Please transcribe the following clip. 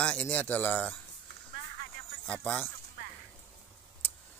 Ini adalah apa?